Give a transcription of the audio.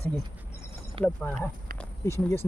ये लग पाया है इसमें। ये।